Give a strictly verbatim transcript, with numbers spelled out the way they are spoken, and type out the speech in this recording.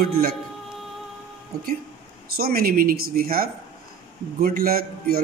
Good luck. Okay, so many meanings we have. Good luck, you are.